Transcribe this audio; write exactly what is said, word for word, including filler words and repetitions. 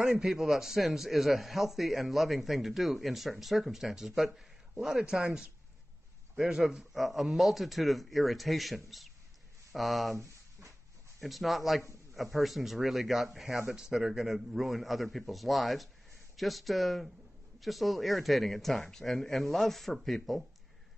People about sins is a healthy and loving thing to do in certain circumstances, but a lot of times there's a, a multitude of irritations. Um, it's not like a person's really got habits that are gonna ruin other people's lives. Just, uh, just a little irritating at times. And, and love for people